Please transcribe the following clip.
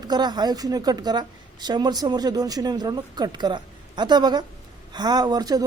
करा, हा एक शून्य कट करा, 100 समोरचे दोन शून्य मित्रांनो कट करा. आता बघा, हा वरच्या दोन.